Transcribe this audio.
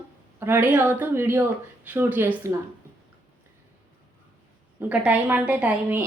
Ready అవుతూ video shoot చేస్తున్నాను. ఇంకా టైం అంటే టైమే.